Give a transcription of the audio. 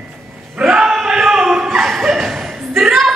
Браво, Малюк! Здравствуй!